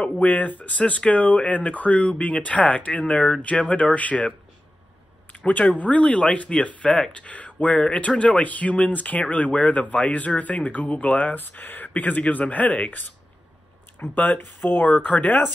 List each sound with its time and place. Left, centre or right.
0.2 s speech: left
5.3 s speech: left
6.9 s speech: left
7.2 s speech: left
8.4 s speech: left
11.3 s speech: left
14.1 s speech: left
15.0 s speech: left